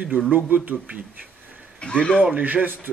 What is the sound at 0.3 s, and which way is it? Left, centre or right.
Speech, right.